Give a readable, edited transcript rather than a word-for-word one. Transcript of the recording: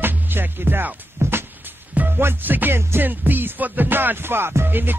Check it out. Once again, 10 Thieves for the 9-5. And if